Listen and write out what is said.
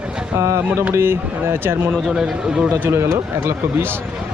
মোটামুটি 4 মণ ওজনের গরুটা চলে গেল 1,20,000।